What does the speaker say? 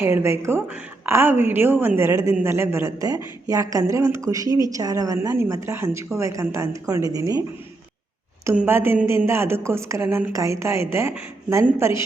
ಹೇಳಬೇಕು. ಆ ವಿಡಿಯೋ ಒಂದೆರಡು ದಿನದಲ್ಲೇ ಬರುತ್ತೆ. ಯಾಕಂದರೆ ಒಂದು ಖುಷಿ ವಿಚಾರವನ್ನು ನಿಮ್ಮ ಹತ್ರ ಹಂಚ್ಕೋಬೇಕಂತ ಅಂದ್ಕೊಂಡಿದ್ದೀನಿ. ತುಂಬ ದಿನದಿಂದ ಅದಕ್ಕೋಸ್ಕರ ನಾನು ಕಾಯ್ತಾ ಇದ್ದೆ. ನನ್ನ.